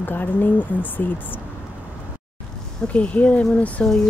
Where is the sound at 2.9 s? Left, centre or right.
Left.